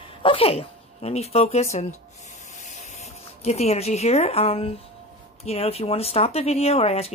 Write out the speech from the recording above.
Okay, let me focus and get the energy here. You know, if you want to stop the video or I ask you